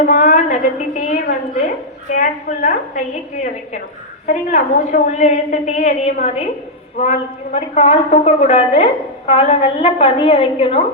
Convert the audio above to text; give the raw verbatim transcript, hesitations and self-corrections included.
நகர்த்திட்டே வந்து கேர்ஃபுல்லா கையை கீழே வைக்கணும், சரிங்களா? மூச்சை உள்ள இழுத்துட்டே அதே மாதிரி வால் இது மாதிரி கால் தூக்கக்கூடாது, காலை நல்லா பதிய வைக்கணும்.